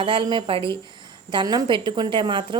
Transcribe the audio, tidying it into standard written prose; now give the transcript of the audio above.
పాదాల మీద పడి దండం పెట్టుకుంటే మాత్రం.